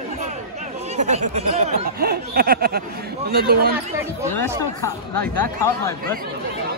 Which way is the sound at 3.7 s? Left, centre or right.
Centre.